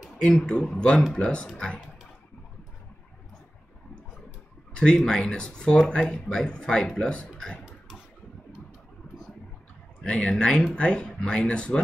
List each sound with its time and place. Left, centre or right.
0.0 s speech: centre
4.7 s speech: centre
7.3 s a sound: centre
10.0 s speech: centre